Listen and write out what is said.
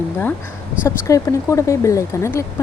இருந்தால் சப்ஸ்கிரைப் பண்ணி கூடவே பெல் ஐக்கானை கிளிக்.